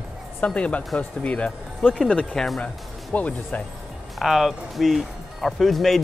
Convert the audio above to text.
Something about Costa Vida. Look into the camera. What would you say? Our food's made